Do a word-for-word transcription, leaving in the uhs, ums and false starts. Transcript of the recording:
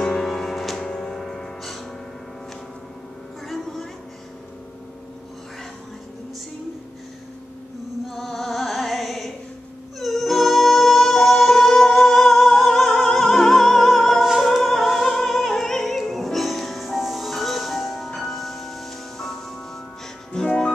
Or am I? Or am I losing my mind?